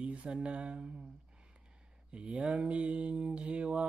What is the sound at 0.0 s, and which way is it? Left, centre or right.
Mantra, right.